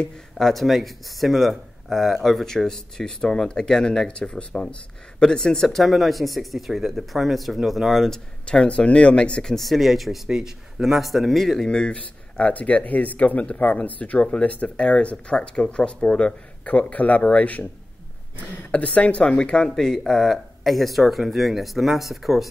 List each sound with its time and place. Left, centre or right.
0.4 s speech: centre
5.9 s speech: centre
8.1 s speech: centre
9.6 s speech: centre
11.6 s speech: centre
16.6 s speech: left
18.7 s speech: left; by 22.5 s centre